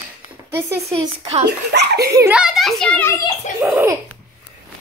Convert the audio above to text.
This is his cup. No, don't show it on YouTube.